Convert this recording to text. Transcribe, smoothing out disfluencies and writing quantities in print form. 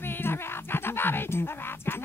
The rat's got the puppy. The rat's got.